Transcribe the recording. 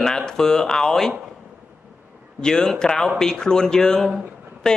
ណាធ្វើឲ្យយើងក្រៅពីខ្លួនយើង។